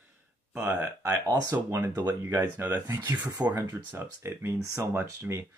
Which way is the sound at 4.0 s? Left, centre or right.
Right.